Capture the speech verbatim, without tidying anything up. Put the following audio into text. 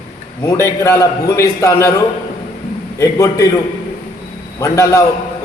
మూడెకరాల భూమి ఇస్తా అన్నారు, ఎగ్గొట్టిరు. మండల.